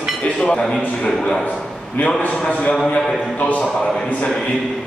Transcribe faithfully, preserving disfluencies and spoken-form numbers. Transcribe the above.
Esto va a irregulares. León es una ciudad muy apetitosa para venirse a vivir.